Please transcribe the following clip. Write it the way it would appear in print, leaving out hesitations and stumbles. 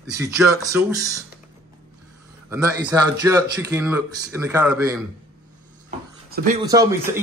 This is jerk sauce. And that is how jerk chicken looks in the Caribbean. So people told me to eat.